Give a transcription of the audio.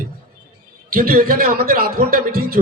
কিন্তু এখানে আমাদের আধ ঘন্টা মিটিং।